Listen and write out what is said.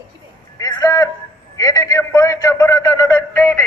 Bizler 7 gün boyunca burada nöbetteydik.